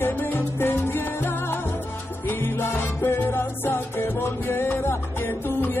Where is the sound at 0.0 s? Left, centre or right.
Left.